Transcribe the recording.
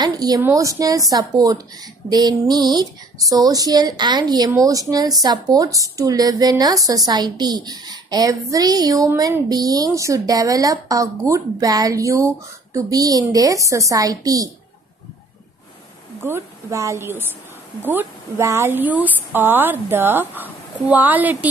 And emotional support. They need social and emotional supports to live in a society. Every human being should develop a good value to be in their society. Good values. Good values are the quality.